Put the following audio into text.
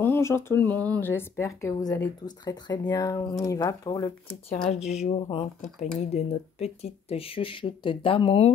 Bonjour tout le monde, j'espère que vous allez tous très très bien. On y va pour le petit tirage du jour en compagnie de notre petite chouchoute d'amour.